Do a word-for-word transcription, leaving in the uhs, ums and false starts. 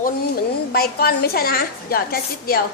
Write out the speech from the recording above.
นเหมือนใบก้อนไม่ใช่นะคะหยอดแค่จิ๊ดเดียว